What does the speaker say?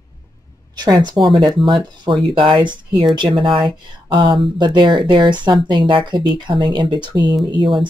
Transformative month for you guys here, Gemini. But there is something that could be coming in between you and